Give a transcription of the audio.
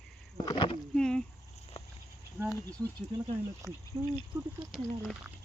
हम्म. झालं की स्वच्छ, त्याला काय लागतं? कुठे स्वच्छ झालं.